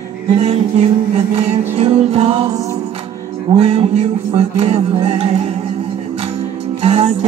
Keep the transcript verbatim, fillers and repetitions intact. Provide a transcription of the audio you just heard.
And if you, and if you lost, will you forgive me? Can I